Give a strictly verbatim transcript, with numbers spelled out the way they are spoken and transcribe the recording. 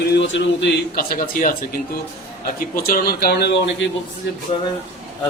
নির্বাচনের মতোই কাছাকাছি আছে, কিন্তু আর কি প্রচারণার কারণে বা অনেকেই বলছে যে ভোটারের আহ,